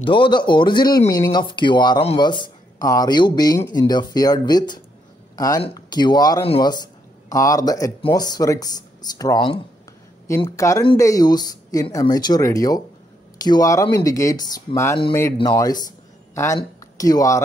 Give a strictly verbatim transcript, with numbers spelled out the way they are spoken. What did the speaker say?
Though the original meaning of Q R M was "Are you being interfered with?" and Q R N was "Are the atmospherics strong?" In current day use in amateur radio, Q R M indicates man-made noise and Q R